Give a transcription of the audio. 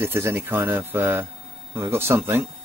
If there's any kind of, well, we've got something.